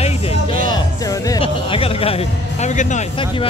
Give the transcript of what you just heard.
Lady. Yeah. I gotta go. Have a good night. Thank you, mate.